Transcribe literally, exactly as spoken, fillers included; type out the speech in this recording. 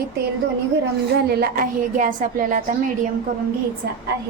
तेल दोन्ही गरम झालेलं आहे. गॅस आपल्याला आता मीडियम करून घ्यायचा आहे.